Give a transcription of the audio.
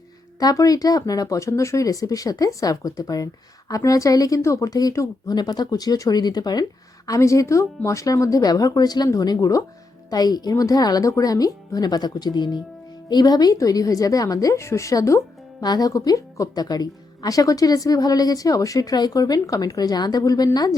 তারপর এটা আপনারা পছন্দসই রেসিপির সাথে সার্ভ করতে পারেন। আপনারা চাইলে কিন্তু ওপর থেকে একটু ধনেপাতা কুচিও ছড়িয়ে দিতে পারেন। আমি যেহেতু মশলার মধ্যে ব্যবহার করেছিলাম ধনে গুঁড়ো, তাই এর মধ্যে আর আলাদা করে আমি ধনেপাতা কুচি দিয়ে নিই। এইভাবেই তৈরি হয়ে যাবে আমাদের সুস্বাদু বাঁধাকপির কোপ্তাকারি। আশা করছি রেসিপি ভালো লেগেছে, অবশ্যই ট্রাই করবেন, কমেন্ট করে জানাতে ভুলবেন না।